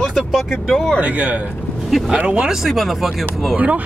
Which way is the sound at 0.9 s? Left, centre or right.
Right.